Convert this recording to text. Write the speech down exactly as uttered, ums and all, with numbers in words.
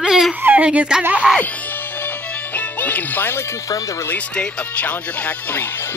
It's coming! We can finally confirm the release date of Challenger Pack three.